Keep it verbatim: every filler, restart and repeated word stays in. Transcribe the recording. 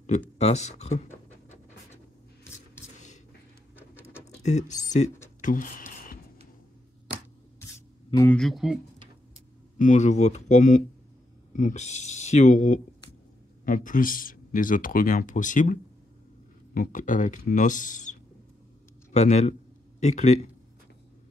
De Ascre. Et c'est tout. Donc du coup, moi je vois trois mots. Donc six euros en plus des autres gains possibles. Donc avec noces, panel et clé.